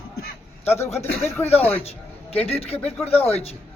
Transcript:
তাদের ওখান থেকে বের করে দেওয়া হয়েছে, ক্যান্ডিডেটকে বের করে দেওয়া হয়েছে।